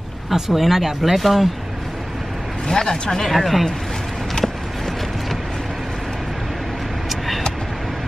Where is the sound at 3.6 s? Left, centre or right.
Centre.